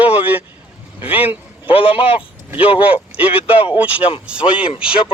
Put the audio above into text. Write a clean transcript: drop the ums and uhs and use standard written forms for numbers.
Богові, він поламав його і віддав учням своїм, що